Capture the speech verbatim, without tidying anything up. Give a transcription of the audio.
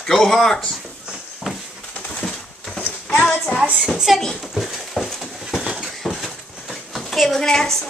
Go Hawks! Now let's ask Sebi. Okay, we're gonna ask.